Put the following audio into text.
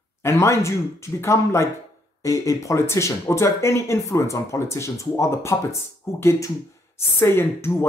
And mind you, to become like a politician or to have any influence on politicians who are the puppets who get to say and do what